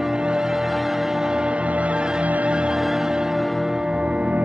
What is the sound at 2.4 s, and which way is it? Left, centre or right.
Music, right.